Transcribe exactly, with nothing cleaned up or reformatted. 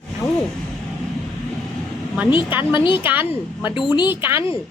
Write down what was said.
เอ้า มานี่กันมานี่กัน มาดูนี่กัน